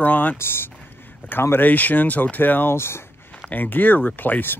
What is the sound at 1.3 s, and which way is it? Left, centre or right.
Speech, left.